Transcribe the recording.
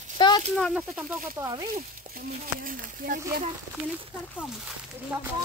Pero no está tampoco todavía. Está muy tierno. Tiene que estar como.